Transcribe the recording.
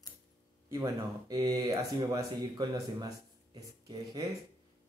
Y bueno, así me voy a seguir con los demás esquejes.